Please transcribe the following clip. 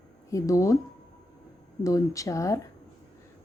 हे 2 2 4.